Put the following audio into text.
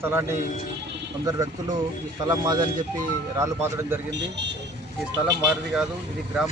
స్థలాన్ని కొందరు వ్యక్తులు ఈ స్థలం మాదని చెప్పి రాళ్ళు పాతడం జరిగింది. ఈ స్థలం వారిది కాదు, ఇది గ్రామ.